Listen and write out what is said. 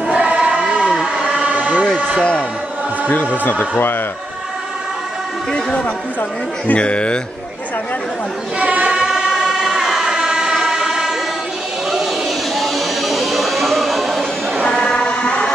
Really great sound. It's beautiful, isn't it, the choir? Yeah.